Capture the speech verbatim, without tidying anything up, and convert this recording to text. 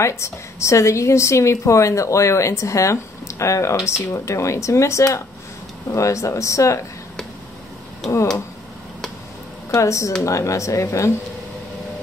Right, so that you can see me pouring the oil into here. I obviously don't want you to miss it, otherwise that would suck. Oh, God, this is a nightmare to open.